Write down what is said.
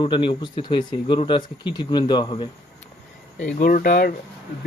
গরুটা নিয়ে উপস্থিত হয়েছে, এই গরুটা আজকে কি ট্রিটমেন্ট দেওয়া হবে? এই গরুটার।